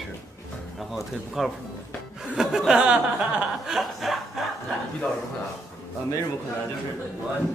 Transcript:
然后特别不靠谱。遇到什么困难？没什么困难，就是我。